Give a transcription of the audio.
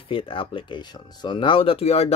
Fit application. So now that we are